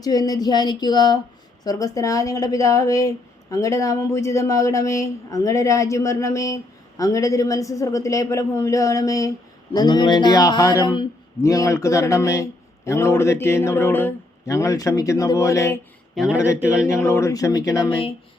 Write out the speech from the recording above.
എന്ന് ധ്യാനിക്കുക. സ്വർഗസ്ഥനായ ഞങ്ങളുടെ പിതാവേ, അങ്ങയുടെ നാമം പൂജിതമാകണമേ. അങ്ങയുടെ രാജ്യം വരണമേ. അങ്ങയുടെ തിരുമനസ് സ്വർഗത്തിലെ പോലെ ഭൂമിയിലുമാകണമേ. അന്നു വേണ്ടിയ ആഹാരം നീ ഞങ്ങൾക്ക് തരണമേ. ഞങ്ങളോട് തെറ്റ് ചെയ്യുന്നവരോട് ഞങ്ങൾ ക്ഷമിക്കുന്ന പോലെ ഞങ്ങളുടെ തെറ്റുകൾ ഞങ്ങളോട് ക്ഷമിക്കണമേ.